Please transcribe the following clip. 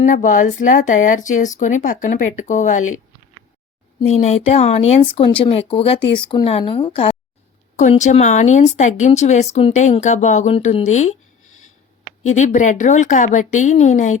బాల్స్లా తయారు చేసుకొని పక్కన పెట్టుకోవాలి. నేనైతే ఆనియన్స్ కొంచెం ఎక్కువగా తీసుకున్నాను. కొంచెం ఆనియన్స్ తగ్గించి వేసుకుంటే ఇంకా బాగుంటుంది. ఇది బ్రెడ్ రోల్ కాబట్టి నేనైతే.